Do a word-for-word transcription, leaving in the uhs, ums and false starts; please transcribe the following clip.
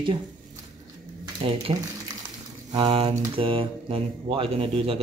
Okay, and uh, then what I'm gonna do is I'm